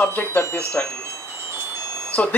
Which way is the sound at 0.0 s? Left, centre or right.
Left.